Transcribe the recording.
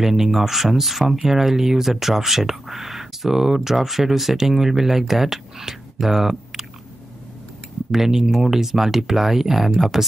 Blending options. From here I'll use a drop shadow. So drop shadow setting will be like that. The blending mode is multiply and opacity.